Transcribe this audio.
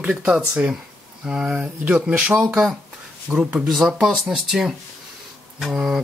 Комплектации идет мешалка, группа безопасности,